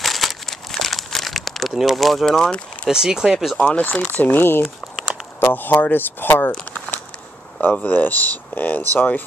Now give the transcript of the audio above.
Put the new ball joint on. The C-clamp is honestly, to me, the hardest part of this. And sorry.